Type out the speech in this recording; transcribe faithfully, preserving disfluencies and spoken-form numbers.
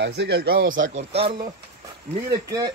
Así que vamos a cortarlo. Mire qué.